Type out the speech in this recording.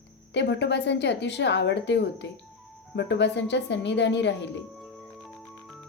ते भटोबासांचे अतिशय आवडते होते. भटोबासांच्या सन्निधानी राहिले.